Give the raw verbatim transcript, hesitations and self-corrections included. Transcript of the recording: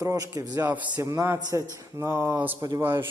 Трошки взяв сімнадцять, але сподіваюся,